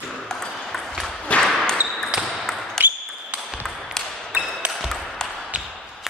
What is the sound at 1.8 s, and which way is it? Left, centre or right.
Basketball bounce, right.